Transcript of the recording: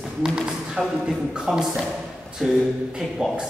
It's a totally different concept to kickboxing.